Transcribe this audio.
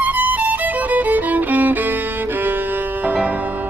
(no speech)